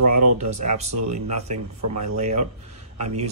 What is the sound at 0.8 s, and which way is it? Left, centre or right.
Speech, right.